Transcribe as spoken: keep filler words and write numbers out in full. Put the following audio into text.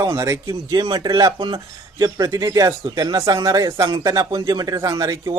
होणार आहे की जे मटेरियल आपण जे प्रतिनिधी असतो त्यांना सांगणार आहे, सांगताना आपण जे मटेरियल सांगणार आहे किंवा.